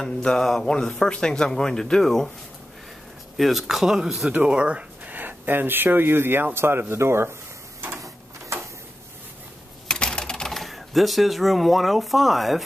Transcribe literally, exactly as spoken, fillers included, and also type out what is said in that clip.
And uh, one of the first things I'm going to do is close the door and show you the outside of the door. This is room one oh five.